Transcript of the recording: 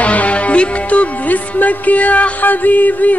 بكتب اسمك يا حبيبي.